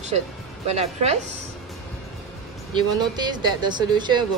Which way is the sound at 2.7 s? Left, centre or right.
Centre.